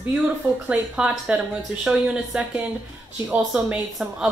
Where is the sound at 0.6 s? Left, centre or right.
Centre.